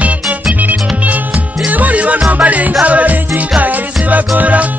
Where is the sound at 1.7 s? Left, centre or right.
Right.